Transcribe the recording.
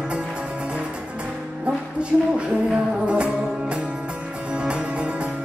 Но почему же я?